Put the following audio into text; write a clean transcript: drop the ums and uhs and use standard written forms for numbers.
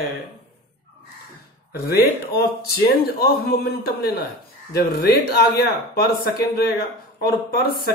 Rate of change of momentum लेना है। जब रेट आ गया पर सेकेंड रहेगा और पर।